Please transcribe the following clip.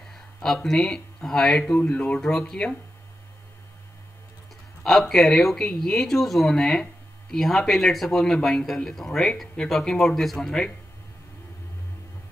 आपने high to low draw किया, आप कह रहे हो कि ये जो जोन है यहाँ पे let suppose मैं बाइंग कर लेता हूँ, right? You are talking about this one, right?